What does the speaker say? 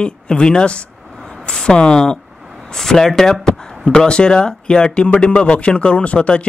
Venus flytrap, Drosera या टिंबटिंब भक्षण करून स्वतःचे.